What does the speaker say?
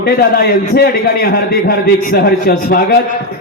दादा यांचे या ठिकाणी हार्दिक हार्दिक सहर्ष स्वागत.